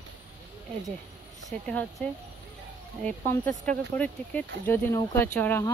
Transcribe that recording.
এই যে সেটা হচ্ছে এই 50 টাকা করে টিকিট যদি নৌকা চড়া হয়।